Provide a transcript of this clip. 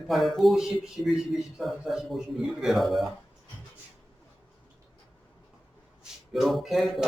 8, 9, 10, 11, 12, 13, 14, 15, 16 이렇게 배열한 거야. 이렇게. 그